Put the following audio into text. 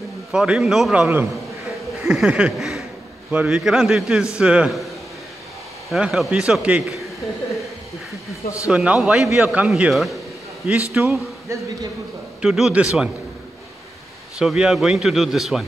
For him, no problem. For Vikrant, it is a piece of cake. So now why we have come here is to Just be careful, sir. To do this one. So we are going to do this one.